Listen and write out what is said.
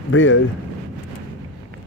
Beard.